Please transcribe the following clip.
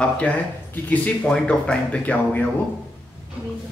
अब क्या है कि किसी point of time पे क्या हो गया वो।